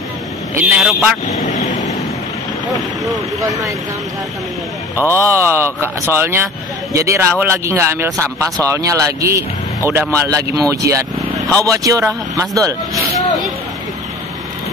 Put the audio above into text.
In Nehru Park? Oh, no, because my exams are coming up. Oh, soalnya jadi Rahul lagi nggak ambil sampah soalnya lagi mau ujian. How about you, Mas Dul?